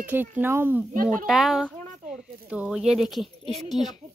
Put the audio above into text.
देखिए इतना मोटा, तो ये देखिए इसकी।